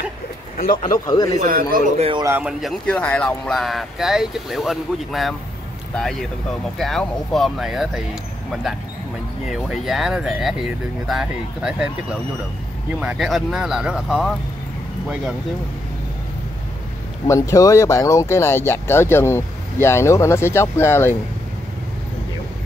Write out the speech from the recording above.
Anh đốt thử anh đi xin mọi người có một điều là mình vẫn chưa hài lòng là cái chất liệu in của Việt Nam. Tại vì thường thường một cái áo mẫu form này á, thì mình đặt mình nhiều thì giá nó rẻ thì người ta thì có thể thêm chất lượng vô được. Nhưng mà cái in á là rất là khó. Quay gần xíu. Mình hứa với bạn luôn, cái này giặt cỡ chừng vài nước là nó sẽ chóc ra liền.